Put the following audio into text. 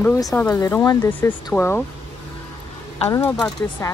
Remember we saw the little one? This is 12. I don't know about this.